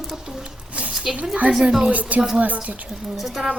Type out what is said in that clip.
Потужно. Скинь мені 10 А на місці доларів, будь ласка, будь ласка. власне чорний. Це треба.